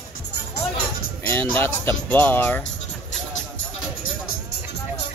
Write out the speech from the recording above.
And that's the bar.